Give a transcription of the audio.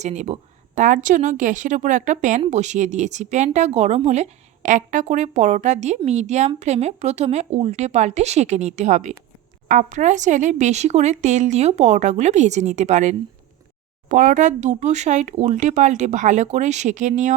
নেব। তার জন্য গ্যাসের ওপর একটা প্যান বসিয়ে দিয়েছি। প্যানটা গরম হলে একটা করে পরোটা দিয়ে মিডিয়াম ফ্লেমে প্রথমে উল্টে পাল্টে সেঁকে নিতে হবে। আপনারা চাইলে বেশি করে তেল দিয়েও পরোটাগুলো ভেজে নিতে পারেন। পরোটার দুটো সাইড উল্টে পাল্টে ভালো করে সেঁকে নেওয়া।